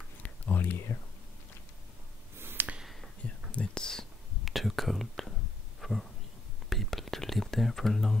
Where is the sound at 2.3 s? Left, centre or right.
Right.